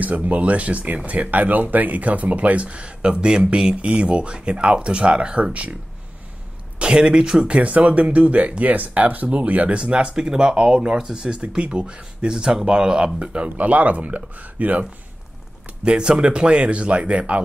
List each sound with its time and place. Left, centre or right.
0.0 s speech: right
6.8 s speech: centre
11.3 s speech: right
15.8 s speech: right